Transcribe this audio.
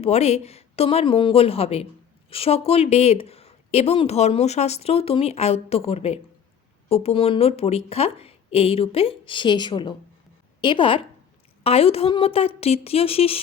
বরে তোমার মঙ্গল হবে। সকল বেদ এবং ধর্মশাস্ত্রও তুমি আয়ত্ত করবে। উপমন্যুর পরীক্ষা এইরূপে শেষ হলো। এবার আয়ুধম্ম তার তৃতীয় শিষ্য।